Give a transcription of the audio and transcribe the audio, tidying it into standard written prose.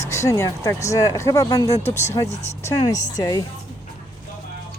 Skrzyniach, także chyba będę tu przychodzić częściej.